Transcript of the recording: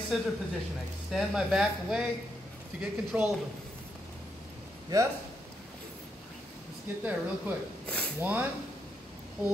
Scissor position. I extend my back away to get control of them. Yes? Let's get there real quick. One, hold.